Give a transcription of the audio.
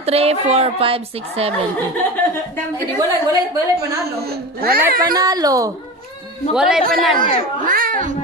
3, 4, 5, 6, 7. Hindi, walay panalo. Walay panalo. Walay panalo.